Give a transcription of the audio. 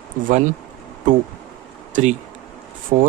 1 2 3 4.